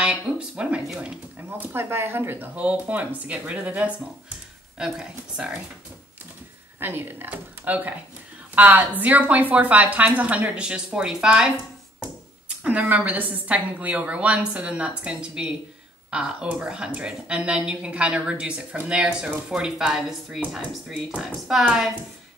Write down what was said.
Oops, what am I doing? I multiplied by 100. The whole point was to get rid of the decimal. Okay, sorry. I need it now. Okay. 0.45 times 100 is just 45. And then remember, this is technically over 1, so then that's going to be over 100. And then you can kind of reduce it from there. So 45 is 3 times 3 times 5.